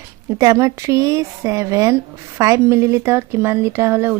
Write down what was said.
এতিয়া আমাৰ 375 মিলিলিটাৰত কিমান লিটাৰ হ'লে?